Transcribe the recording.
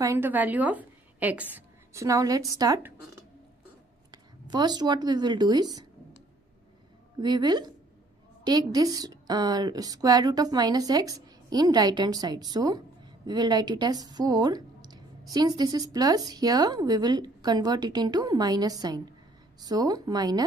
Find the value of x. So now let's start. First, what we will do is we will take this square root of minus x in right hand side. So we will write it as 4. Since this is plus here, we will convert it into minus sign. So minus.